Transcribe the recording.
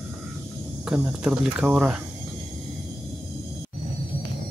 Коннектор для ковра.